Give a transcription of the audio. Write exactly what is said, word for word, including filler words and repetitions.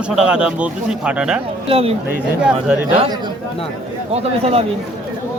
টাকা দাম বলতেছি ফাটাটা। এই যে মাঝারিটা। না, কত বেচা যাবি?